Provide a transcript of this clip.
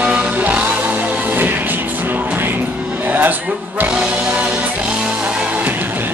It keeps growing as we're running out of time.